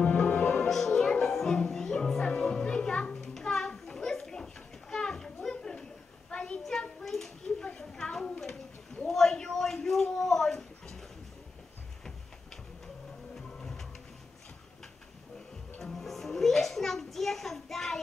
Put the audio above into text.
Нет, сердиться буду я, как выскочу, как выпрыгну, полетят клычки по закоулочку. Ой-ой-ой! Слышно где-то вдали.